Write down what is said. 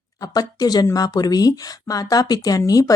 अपत्य जन्मापूर्वी मातापित्यांनी.